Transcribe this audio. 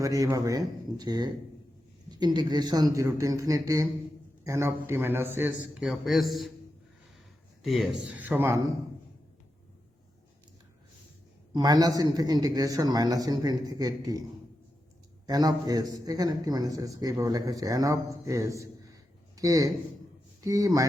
পারি এইভাবে যে integration zero to infinity N of t minus s k of s ds সমান minus integration minus infinity থেকে T N of S, এখানে টি minus S K এইভাবে লেখা হয়েছে, N of S K T.